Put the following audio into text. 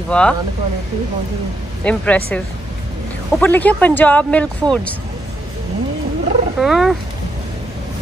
वाह, इंप्रेसिव। ऊपर लिखा पंजाब मिल्क फूड्स।